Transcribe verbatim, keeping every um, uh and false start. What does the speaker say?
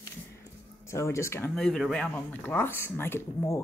So we're just going to move it around on the glass and make it look more.